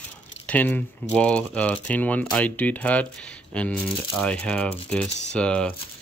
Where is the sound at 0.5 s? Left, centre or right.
Centre.